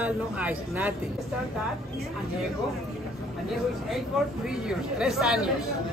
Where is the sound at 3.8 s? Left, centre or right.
Centre.